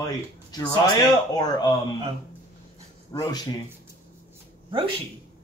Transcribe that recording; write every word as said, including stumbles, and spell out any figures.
Fight Jiraiya or um, Um, Roshi? Roshi.